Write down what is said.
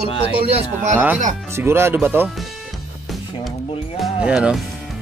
Putol yan, pag malaki na. Sigurado ba to? Sure yan. Ayan oh.